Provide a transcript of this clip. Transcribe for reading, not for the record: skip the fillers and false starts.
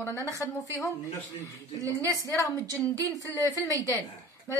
رانا نخدموا فيهم للناس اللي راهم متجندين في الميدان.